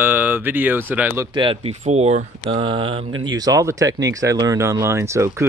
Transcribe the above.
Videos that I looked at before. I'm going to use all the techniques I learned online, so